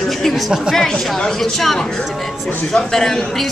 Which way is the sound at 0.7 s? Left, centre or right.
Centre.